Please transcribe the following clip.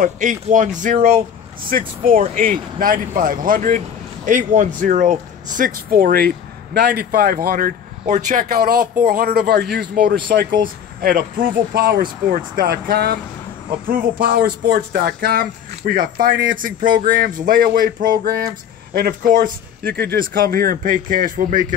At 810-648-9500, 810-648-9500, or check out all 400 of our used motorcycles at approvalpowersports.com, approvalpowersports.com. We got financing programs, layaway programs, and of course, you can just come here and pay cash. We'll make it.